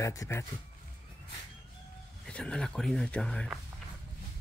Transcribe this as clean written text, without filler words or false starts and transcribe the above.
Espérate, espérate. Echando la Corina, chaval.